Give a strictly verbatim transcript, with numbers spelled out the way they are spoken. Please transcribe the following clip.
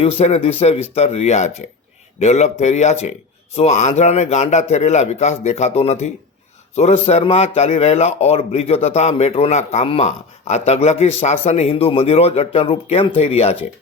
દિવસે ને દિવસે વિસ્તરી રહ્યા છે, ડેવલપ થઈ રહ્યા છે. શું આંધળા અને ગાંડા થઈ રહેલા વિકાસ દેખાતો નથી? સુરત શહેરમાં ચાલી રહેલા ઓવરબ્રિજો તથા મેટ્રોના કામમાં આ તગલખી શાસન હિન્દુ મંદિરો જ અડચણરૂપ કેમ થઈ રહ્યા છે?